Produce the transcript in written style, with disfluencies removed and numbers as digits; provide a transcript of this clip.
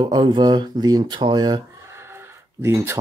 Over the entire